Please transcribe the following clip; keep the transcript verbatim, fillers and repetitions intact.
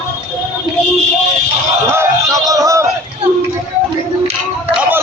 সফল হোক।